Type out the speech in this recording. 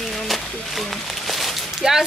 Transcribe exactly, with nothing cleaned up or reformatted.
On the chicken. Y'all.